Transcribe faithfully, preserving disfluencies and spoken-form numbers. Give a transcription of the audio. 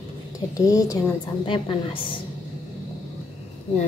Jadi jangan sampai panas. Nah,